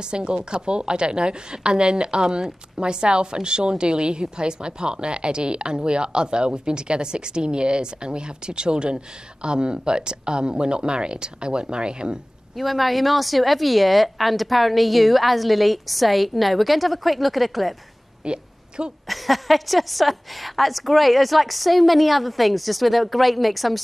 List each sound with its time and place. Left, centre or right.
0.1 s a woman's voice: right
12.5 s a woman's voice: centre
18.2 s a sound: right
19.0 s a woman's voice: centre